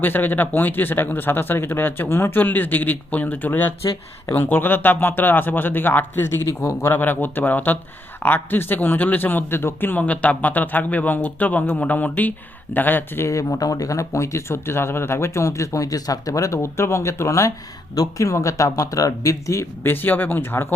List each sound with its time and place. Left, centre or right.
0.0 s speech: left
6.4 s speech: left
10.0 s speech: centre
13.2 s speech: left
17.9 s speech: left
19.8 s speech: left